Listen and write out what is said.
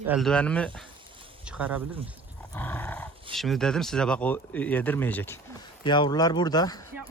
Eldivenimi çıkarabilir misin? Şimdi dedim size bak, o yedirmeyecek. Yavrular burada.